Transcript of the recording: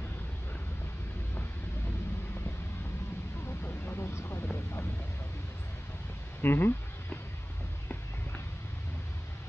Oh, okay, so that's quite a bit up. Mm-hmm.